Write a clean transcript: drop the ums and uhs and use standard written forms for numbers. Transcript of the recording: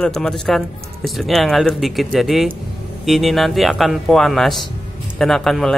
Otomatis kan listriknya yang ngalir dikit, jadi ini nanti akan panas dan akan